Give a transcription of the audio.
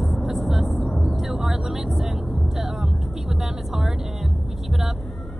Pushes us to our limits, and to compete with them is hard, and we keep it up.